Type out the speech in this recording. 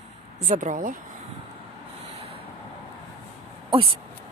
Забрала. Ось.